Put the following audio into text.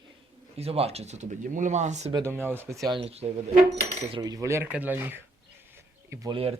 I zobaczę, co to będzie. Mulemansy będą miały specjalnie, tutaj będę chcę zrobić wolierkę dla nich. I w wolierce.